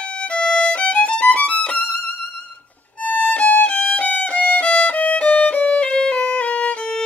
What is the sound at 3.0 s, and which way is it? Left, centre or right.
Violin, left.